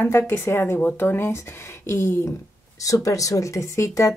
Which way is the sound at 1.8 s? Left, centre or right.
Left.